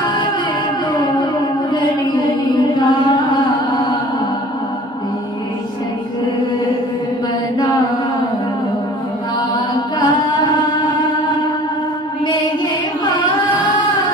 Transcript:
दो घड़ी का, बेशक बना लो आका मेहमान।